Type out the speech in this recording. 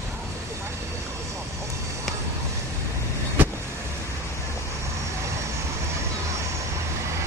(no speech)